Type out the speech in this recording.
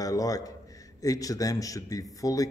Alike. Each of them should be fully